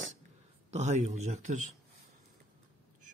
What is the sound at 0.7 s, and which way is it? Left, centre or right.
Speech, right.